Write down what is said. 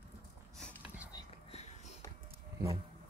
No.